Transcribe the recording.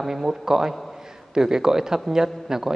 31 cõi, từ cái cõi thấp nhất là cõi.